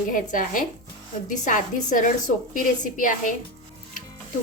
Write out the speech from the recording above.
घ्यायचं आहे. अगदी साधी सरळ सोपी रेसिपी आहे.